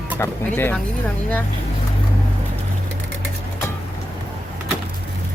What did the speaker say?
กลับกรุงเทพ ทางนี้นี่ทางนี้นะ